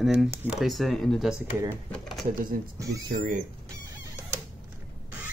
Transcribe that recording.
And then you place it in the desiccator so it doesn't deteriorate.